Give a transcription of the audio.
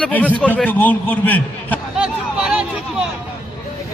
প্রবেশ করবে। গ্রহণ করবে।